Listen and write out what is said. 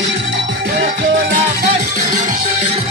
Laban.